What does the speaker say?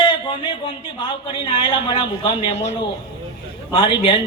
ગોમે ગોમતી ભાવ કરીને આયેલા મારા મુઘા મહેમાનો, મારી બેન.